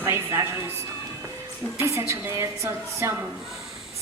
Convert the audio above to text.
Пейзажистом. У 1907.